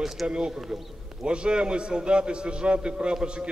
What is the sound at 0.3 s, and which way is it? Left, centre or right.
A man's voice, centre.